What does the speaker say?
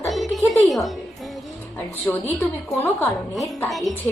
তাদেরকে খেতেই হবে। আর যদি তুমি কোনো কারণে তাদের ছেড়ে